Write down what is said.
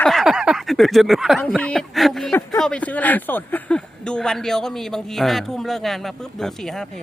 ดูจนอ้วน บางทีเข้าไปซื้อไลฟ์สด ดูวันเดียวก็มีบางที 5 ทุ่มเลิกงานมาปุ๊บดูสี่ห้าเพลง